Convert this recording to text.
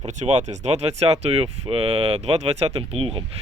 Працювати з 220 плугом.